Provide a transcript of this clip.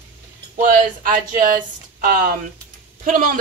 Was I just put them on the